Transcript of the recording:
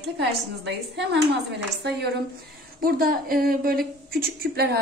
Karşınızdayız. Hemen malzemeleri sayıyorum. Burada böyle küçük küpler